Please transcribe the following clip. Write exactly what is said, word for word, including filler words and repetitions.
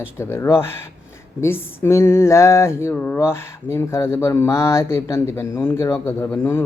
আসতে হবে। রহ, বিসমিল্লাহির রহ, মিম খারা জবর মা, এক লিপ টান দিবেন, নুনকে রকে ধরবেন, নুন।